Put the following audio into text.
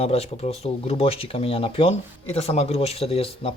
Nabrać po prostu grubości kamienia na pion i ta sama grubość wtedy jest na